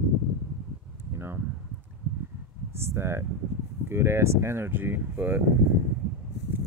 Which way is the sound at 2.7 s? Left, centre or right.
Right.